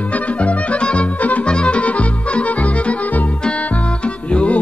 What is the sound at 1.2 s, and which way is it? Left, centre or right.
Music, left.